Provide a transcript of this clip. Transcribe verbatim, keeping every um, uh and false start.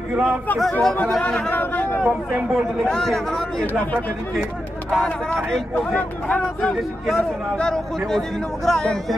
Récurrente question relative comme symbole de l'équité et de la fraternité à, à imposer sur l'échiquier national, mais aussi comme symbole.